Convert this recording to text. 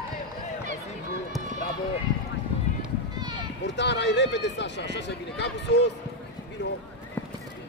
Mai simplu, bravo. Portar, ai repede, Sasha, așa, așa e bine. Capul sus, vino.